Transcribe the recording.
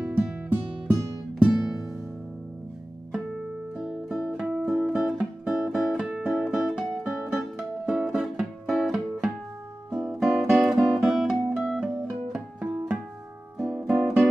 (no speech)